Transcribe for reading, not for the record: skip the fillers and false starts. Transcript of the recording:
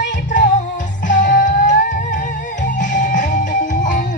ប្រស្នេហ៍រមុខអង្គ។